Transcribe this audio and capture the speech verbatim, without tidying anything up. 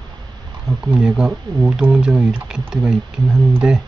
가끔 얘가 오동작을 일으킬 때가 있긴 한데.